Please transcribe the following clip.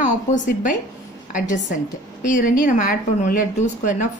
Opposite by adjacent. இப்போ இது ரெண்டையும் நம்ம ஆட் பண்ணுவோம் இல்லையா? 2 ஸ்கொயர்னா.